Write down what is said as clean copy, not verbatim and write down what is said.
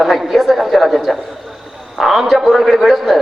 हा इतिहास आहे आमच्या राजाच्या. आमच्या पोरांकडे वेळच नाही.